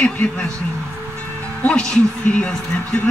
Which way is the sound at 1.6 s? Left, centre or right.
Centre.